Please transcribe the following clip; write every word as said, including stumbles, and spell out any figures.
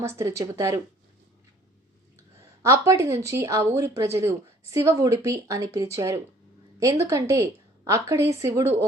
గ్రామస్తులు చెబుతారు. అప్పటి నుంచి ఆ ఊరి ప్రజలు శివ ఉడిపి అని పిలిచారు. ఎందుకంటే అక్కడే శివుడు.